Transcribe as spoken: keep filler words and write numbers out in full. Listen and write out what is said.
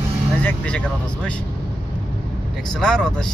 Najek desa karotas bush. Taxlar.